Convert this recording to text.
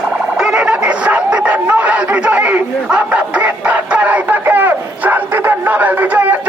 তিনি নাকি শান্তিতে নোবেল বিজয়ী। আমরা ধিক্কার জানাই তাকে, শান্তিতে নোবেল বিজয়ী।